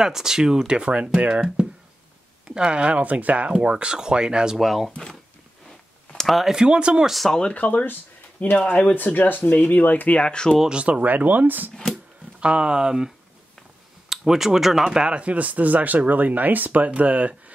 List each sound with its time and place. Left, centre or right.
0.0 s speech: centre; by 3.5 s right
3.5 s speech: right
4.6 s speech: centre
6.2 s speech: centre
6.5 s speech: right
7.2 s speech: centre
7.5 s speech: left
10.1 s speech: left
10.9 s speech: right
11.7 s speech: centre
12.4 s speech: right; by 15.0 s centre
15.0 s speech: right